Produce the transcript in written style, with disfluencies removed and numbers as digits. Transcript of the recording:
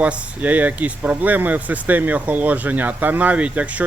У вас є якісь проблеми в системі охолодження, та навіть якщо